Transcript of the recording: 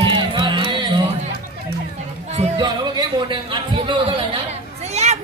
สุดยอดแล้วเมื่อกี้หมู่หนึ่งอัดฉีดลูกเท่าไหร่นะ